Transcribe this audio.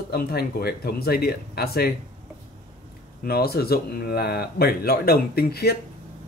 Âm thanh của hệ thống dây điện AC. Nó sử dụng là 7 lõi đồng tinh khiết.